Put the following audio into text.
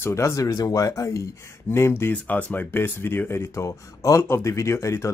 So that's the reason why I named this as my best video editor. All of the video editor